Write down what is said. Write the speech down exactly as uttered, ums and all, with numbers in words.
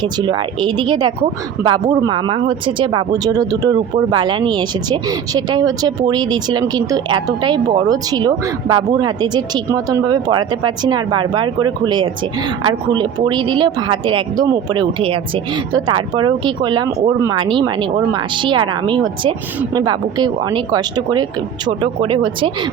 রেখেছিল। আর এইদিকে দেখো, বাবুর মামা হচ্ছে যে বাবুর জন্য দুটো রূপোর বালা নিয়ে এসেছে, সেটাই হচ্ছে পরিয়ে দিয়েছিলাম, কিন্তু এতটাই বড় ছিল বাবুর হাতে যে ঠিক মতনভাবে পরাতে পারছি না, আর বারবার করে খুলে যাচ্ছে, আর খুলে পরিয়ে দিলে হাতের একদম উপরে উঠে যাচ্ছে। তো তারপরেও কি করলাম, ওর মানি মানে ওর মাসি আর আমি হচ্ছে বাবুকে অনেক কষ্ট করে ছোট করে হচ্ছে।